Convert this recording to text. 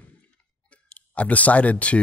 I've decided to